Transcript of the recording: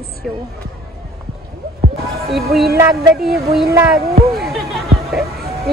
Ibu hilang tadi, ibu hilang.